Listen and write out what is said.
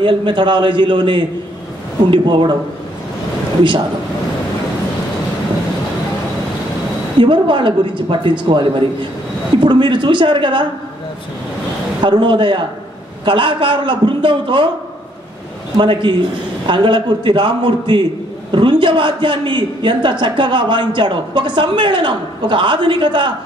మెథడాలజీలోనే ఉండిపోవడం విషాదం. ఎవరు వాళ్ళ గురించి పట్టించుకోవాలి మరి? ఇప్పుడు మీరు చూశారు కదా, అరుణోదయ కళాకారుల బృందంతో మనకి అంగలకుర్తి రామ్మూర్తి రుంజవాద్యాన్ని ఎంత చక్కగా వాయించాడో. ఒక సమ్మేళనం, ఒక ఆధునికత.